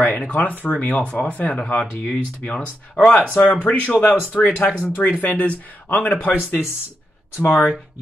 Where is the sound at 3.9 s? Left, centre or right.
Left.